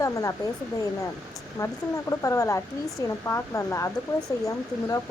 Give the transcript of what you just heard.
நான் பேசுறதை என்ன மதிக்கலனா கூட பரவாயில்ல, அட்லீஸ்ட் என்னை பார்க்கலாம்ல, அதை கூட செய்யாமல் திமிரா.